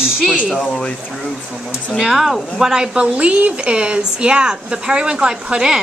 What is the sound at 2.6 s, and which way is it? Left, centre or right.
Speech, centre.